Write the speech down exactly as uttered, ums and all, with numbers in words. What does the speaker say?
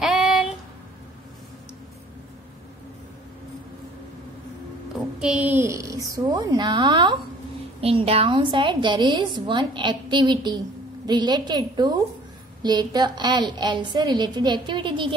L. Okay, so now in downside there is one activity related to letter L. L से related activity दी गई।